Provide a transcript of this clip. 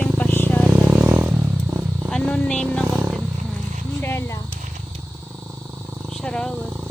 Pasyalan. Ano name ng content mo? Sheila. Sharawat.